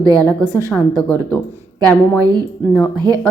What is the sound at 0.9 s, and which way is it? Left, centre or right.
Speech, centre.